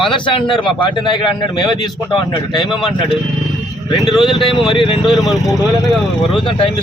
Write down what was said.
Mothers అంటున్నారు, మా party నాయకుడు అంటున్నాడు, మేమే తీసుకుంటాం అంటున్నాడు. టైం ఏమంటున్నాడు? 2 రోజుల టైం, మరి 2 రోజులు, మరి 3 రోజులు ఒక రోజు టైం.